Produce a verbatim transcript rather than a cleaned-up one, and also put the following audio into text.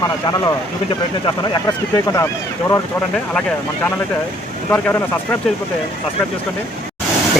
మన ఛానల్లో చూపించే ప్రయత్నం చేస్తాను. ఎక్కడ స్కిప్ చేయకుండా చివరి వరకు చూడండి. అలాగే మన ఛానల్ అయితే ఇంతవరకు ఎవరైనా సబ్స్క్రైబ్ చేయకపోతే సబ్స్క్రైబ్ చేసుకోండి.